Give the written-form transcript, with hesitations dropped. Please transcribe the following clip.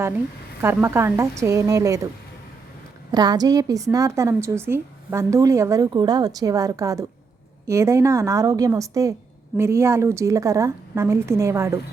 కానీ కర్మకాండ చేయనేలేదు. రాజయ్య పిసినారితనం చూసి బంధువులు ఎవరూ కూడా వచ్చేవారు కాదు. ఏదైనా అనారోగ్యం వస్తే మిరియాలు, జీలకర్ర నమిలి తినేవాడు.